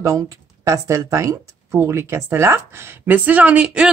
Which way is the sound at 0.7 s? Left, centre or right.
Right.